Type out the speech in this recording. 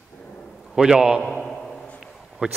Hogy